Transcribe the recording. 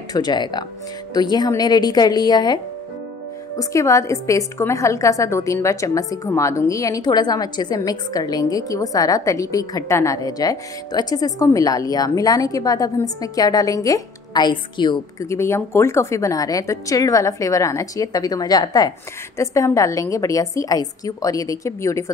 हो जाएगा। तो ये हमने रेडी कर लिया है। उसके बाद इस पेस्ट को मैं हल्का सा 2-3 बार चम्मच से घुमा दूंगी, यानी थोड़ा सा हम अच्छे से मिक्स कर लेंगे कि वो सारा तली पे इकट्ठा ना रह जाए। तो अच्छे से इसको मिला लिया। मिलाने के बाद अब हम इसमें क्या डालेंगे, आइस क्यूब, क्योंकि भैया हम कोल्ड कॉफ़ी बना रहे हैं तो चिल्ड वाला फ्लेवर आना चाहिए, तभी तो मज़ा आता है। तो इस पर हम डाल लेंगे बढ़िया सी आइस क्यूब और ये देखिए ब्यूटीफुल।